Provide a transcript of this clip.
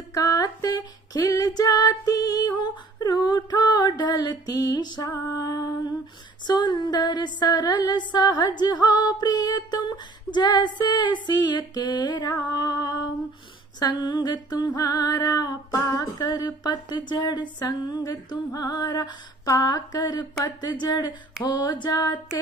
मुस्काते खिल जाती हूँ, रूठो ढलती शाम। सुंदर सरल सहज हो प्रिय तुम, जैसे सिय के राम। संग तुम्हारा पाकर पतझड़, संग तुम्हारा पाकर पतझड़ हो जाते।